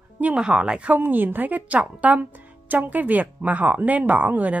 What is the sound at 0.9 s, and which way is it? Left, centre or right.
Speech, right.